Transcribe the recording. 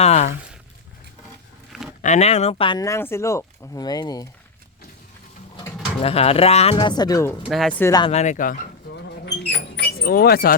นั่ง น้องปันนั่งสิลูก เห็นไหมนี่ นะคะ ร้านวัสดุนะคะ ชื่อร้านว่าไงก่อน โอ้ย ส.